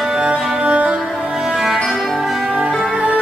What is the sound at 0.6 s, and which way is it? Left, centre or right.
Music, right.